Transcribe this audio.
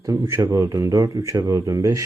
3'e böldüm 4, 3'e böldüm 5.